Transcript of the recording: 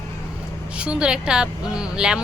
সুন্দর একটা লেমন।